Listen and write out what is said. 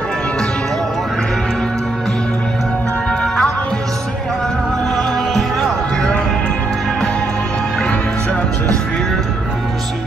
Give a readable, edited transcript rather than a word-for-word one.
I'm gonna sing out here. Such as fear.